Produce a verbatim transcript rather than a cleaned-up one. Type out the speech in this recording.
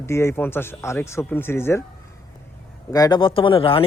DI পঞ্চাশ আরেক supreme সিরিজের গাড়িটা বর্তমানে রানিং।